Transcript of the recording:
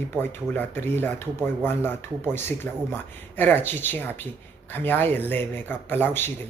3.2လား3လား2.1လား2.6လားဥပမာအဲ့ဒါကြည့်ခြင်းအားဖြင့်ခင်ဗျားရဲ့ level ကဘယ်လောက်ရှိတယ်။